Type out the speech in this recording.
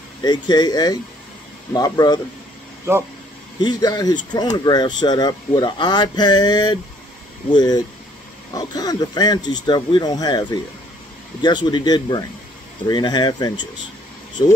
AKA my brother. What's up? He's got his chronograph set up with an iPad, with all kinds of fancy stuff we don't have here. But guess what he did bring? 3.5 inches. So